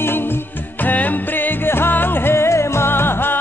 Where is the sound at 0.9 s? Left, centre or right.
Left.